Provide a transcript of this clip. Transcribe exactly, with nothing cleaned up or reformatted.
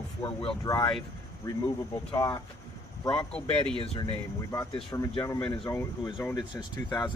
Four-wheel drive, removable top. Bronco Betty is her name. We bought this from a gentleman who has owned it since two thousand.